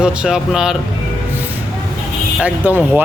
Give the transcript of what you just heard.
হচ্ছে আপনার একদম।